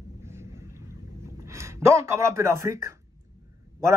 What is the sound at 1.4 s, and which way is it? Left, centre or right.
Speech, centre.